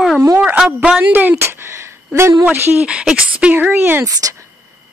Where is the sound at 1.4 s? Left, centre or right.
Right.